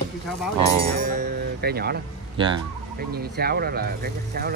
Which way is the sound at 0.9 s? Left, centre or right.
Right.